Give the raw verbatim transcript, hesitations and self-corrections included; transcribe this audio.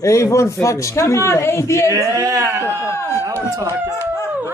Avon fucks Come on, A D H D. Yeah! Now we're talking.